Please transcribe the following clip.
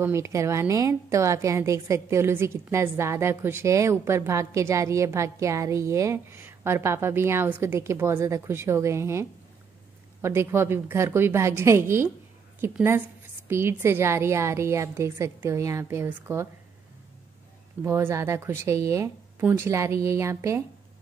को मीट करवाने। तो आप यहाँ देख सकते हो लूसी कितना ज़्यादा खुश है, ऊपर भाग के जा रही है, भाग के आ रही है। और पापा भी यहाँ उसको देख के बहुत ज़्यादा खुश हो गए हैं। और देखो अभी घर को भी भाग जाएगी, कितना स्पीड से जा रही है आ रही है, आप देख सकते हो यहाँ पे उसको बहुत ज़्यादा खुश है ये, पूंछ हिला रही है यहाँ पे।